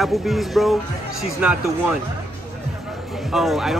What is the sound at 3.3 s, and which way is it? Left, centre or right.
Speech, centre.